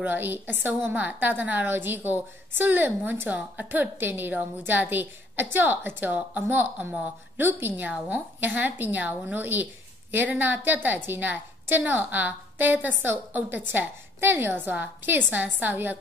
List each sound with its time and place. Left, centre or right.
0.0 s a woman's voice: right